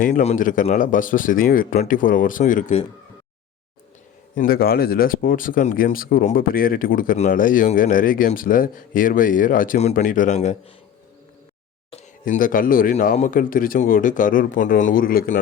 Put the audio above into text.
மெயினில் அமைஞ்சிருக்கிறனால பஸ் வசதியும் 24 ஹவர்ஸும் இருக்குது. இந்த காலேஜில் ஸ்போர்ட்ஸுக்கு அண்ட் கேம்ஸுக்கு ரொம்ப ப்ரியாரிட்டி கொடுக்கறனால இவங்க நிறைய கேம்ஸில் year by year achievement பண்ணிட்டு வராங்க. இந்த கல்லூரி நாமக்கல், திருச்செங்கோடு, கரூர் போன்ற ஊர்களுக்கு.